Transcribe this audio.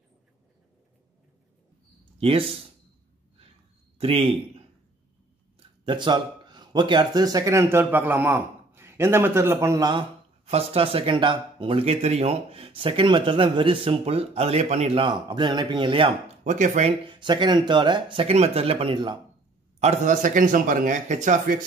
is 3. That's all. Okay, அடுத்து second and third பார்க்கலாமா? எந்த மெத்தடில் பண்ணலாம்? ஃபஸ்ட்டாக செகண்டா? உங்களுக்கே தெரியும், செகண்ட் மெத்தட் தான் வெரி சிம்பிள், அதிலே பண்ணிடலாம் அப்படின்னு நினைப்பீங்க இல்லையா? Okay fine, second and தேர்டை second மெத்தடில் பண்ணிடலாம். அடுத்ததாக செகண்ட் சம் பாருங்கள். H of X.